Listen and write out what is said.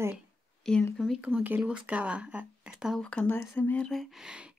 De él. Y en el cómic como que él buscaba, estaba buscando ASMR.